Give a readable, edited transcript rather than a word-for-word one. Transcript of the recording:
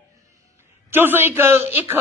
就是一颗。